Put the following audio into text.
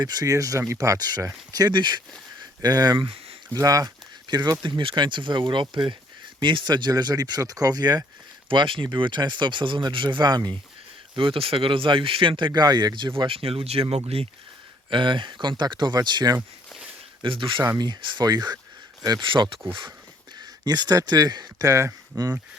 Przyjeżdżam i patrzę. Kiedyś dla pierwotnych mieszkańców Europy miejsca, gdzie leżeli przodkowie, właśnie były często obsadzone drzewami. Były to swego rodzaju święte gaje, gdzie właśnie ludzie mogli kontaktować się z duszami swoich przodków. Niestety te